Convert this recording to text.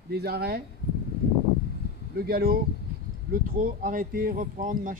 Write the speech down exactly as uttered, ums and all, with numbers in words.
Les arrêts, le galop, le trot, arrêter, reprendre, machin.